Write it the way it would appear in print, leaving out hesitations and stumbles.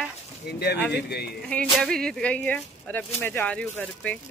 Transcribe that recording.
India भी जीत गई है। इंडिया भी जीत गई है। और अभी मैं जा रही हूँ घर पे।